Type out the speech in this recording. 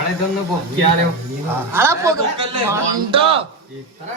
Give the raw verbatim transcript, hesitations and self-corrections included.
ഇതൊന്ന് പൊക്കിയാലോ? അതാ. മണ്ടോ. ഇത്ര.